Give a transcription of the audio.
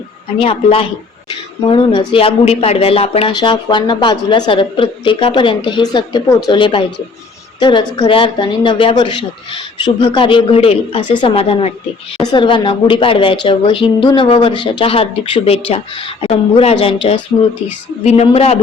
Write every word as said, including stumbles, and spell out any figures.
आणि आपला आहे. म्हणूनच या गुढीपाडव्याला आपण अशा अफवांना बाजूला सारत प्रत्येकापर्यंत हे सत्य पोहोचवले पाहिजे, तरच खऱ्या अर्थाने नव्या वर्षात शुभकार्य घडेल असे समाधान वाटते. सर्वांना गुढीपाडव्याच्या व हिंदू नववर्षाच्या हार्दिक शुभेच्छा. शंभूराजांच्या स्मृतीस विनम्र.